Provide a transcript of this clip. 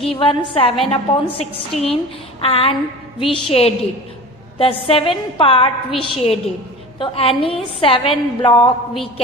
Given 7 upon 16 and we shade it. The 7 part we shade it. So any 7 block we